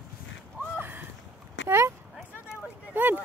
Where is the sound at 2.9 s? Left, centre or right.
Right.